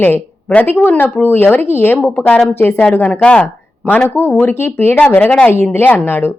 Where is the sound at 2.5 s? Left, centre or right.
Left.